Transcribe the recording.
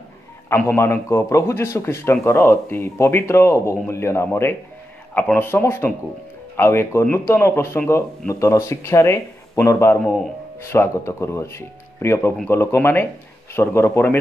ଆମ୍ଭମାନଙ୍କ ପ୍ରଭୁ ଯୀଶୁ ଖ୍ରୀଷ୍ଟଙ୍କର ଅତି ପବିତ୍ର ଓ ବହୁମୂଲ୍ୟ ନାମରେ ଆପଣ ସମସ୍ତଙ୍କୁ ଆଉ ଏକ ନୂତନ ପ୍ରସଙ୍ଗ, ନୂତନ ଶିକ୍ଷାରେ ପୁନର୍ବାର ମୁଁ ସ୍ୱାଗତ କରୁଅଛି। ପ୍ରିୟ ପ୍ରଭୁଙ୍କ ଲୋକମାନେ, ସ୍ୱର୍ଗର ପରମେଶ୍ୱର।